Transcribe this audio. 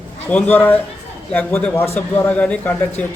Phone ద్వారా లేకపోతే WhatsApp ద్వారా కానీ కాంటాక్ట్ చేయొచ్చు.